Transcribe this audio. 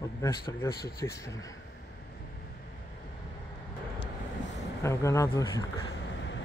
Od mesta gde su cisterne. Evo ga nadvožnjak.